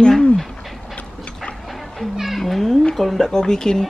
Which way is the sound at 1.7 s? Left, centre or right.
Centre.